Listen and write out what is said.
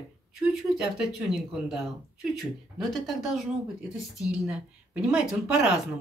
Чуть-чуть автотюнинг он дал, чуть-чуть. Но это так должно быть, это стильно. Понимаете, он по-разному.